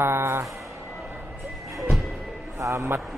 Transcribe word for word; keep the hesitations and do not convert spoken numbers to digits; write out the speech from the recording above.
À, mặt.